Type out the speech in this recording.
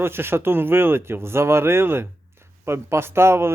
Короче, шатун вилетів, заварили, поставили.